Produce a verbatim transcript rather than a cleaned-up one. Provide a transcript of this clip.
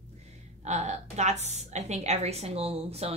Uh, that's, I think, every single sewing